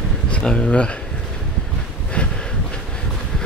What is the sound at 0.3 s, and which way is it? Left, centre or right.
Speech, left.